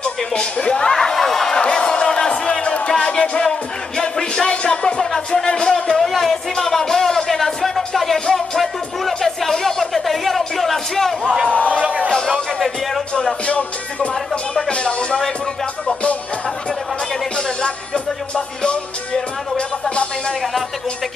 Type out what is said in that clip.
Pokémon. Eso no nació en un callejón y el freestyle tampoco nació en el brote. Voy a decir, mamá huevo, lo que nació en un callejón fue tu culo que se abrió porque te dieron violación. Y el culo que se abrió que te dieron violación. Si comadre esta puta que me la una vez con un pedazo de tostón. Así que de pana que en esto del rap yo soy un vacilón. Y hermano, voy a pasar la pena de ganarte con un tequila.